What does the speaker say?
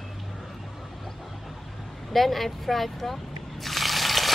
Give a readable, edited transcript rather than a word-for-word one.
Then I fry frog.